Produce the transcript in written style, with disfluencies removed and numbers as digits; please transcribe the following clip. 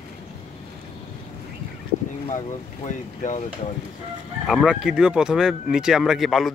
আমরা কি দিব প্রথমে? নিচে আমরা কি বালু?